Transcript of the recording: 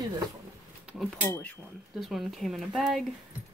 Do this one, a Polish one. This one came in a bag.